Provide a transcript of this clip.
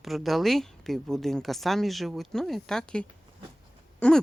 Продали, півбудинка самі живуть. Ну і так і ми.